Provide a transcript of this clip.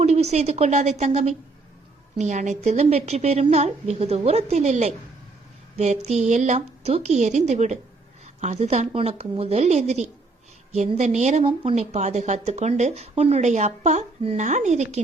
முடிவு செய்து கொள்ளாதே தங்கமே. நீ அனைத்திலும் வெற்றி பெறும் நாள் வெகு தூரத்தில் இல்லை. விரக்தியெல்லாம் தூக்கி எறிந்து விடு. அதுதான் உனக்கு முதல் எதிரி. எந்த நேரமும் உன்னை பாதுகாத்து கொண்டு உன்னுடைய அப்பா நான் இருக்கின்றேன்.